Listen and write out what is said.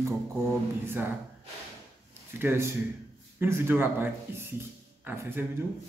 Coco, bizarre. Tu cliques dessus. Une vidéo va apparaître ici. À la fin de cette vidéo.